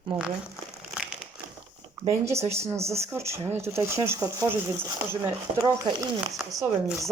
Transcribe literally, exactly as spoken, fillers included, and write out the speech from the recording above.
Może będzie coś, co nas zaskoczy, ale tutaj ciężko otworzyć, więc otworzymy trochę innym sposobem niż.